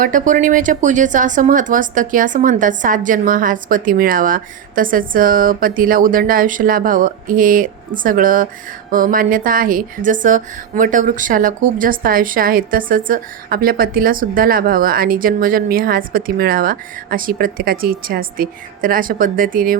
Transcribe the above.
वटपौर्णिमेच्या पूजेचं असं महत्त्व असतं की असं म्हणतात 7 जन्म हाच पती मिळावा, तसंच पतीला उदंड आयुष्य लाभावं, हे सगळं मान्यता आहे. जसं वटवृक्षाला खूप जास्त आयुष्य आहे तसंच आपल्या पतीलासुद्धा लाभावं आणि जन्मजन्मी हाच पती मिळावा अशी प्रत्येकाची इच्छा असते. तर अशा पद्धतीने.